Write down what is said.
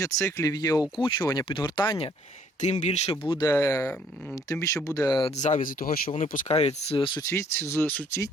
Циклів є окучування, підгортання, тим більше буде зав'язі, того що вони пускають з суцвіть.